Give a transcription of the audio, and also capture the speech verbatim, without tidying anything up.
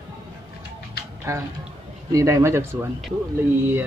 อ่า นี่ได้มาจากสวนทุเรีย